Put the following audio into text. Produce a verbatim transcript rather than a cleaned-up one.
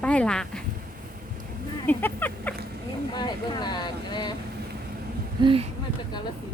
ไปละ มาให้เบิ่งหน้าแม่ มาจากกาฬสินธุ์.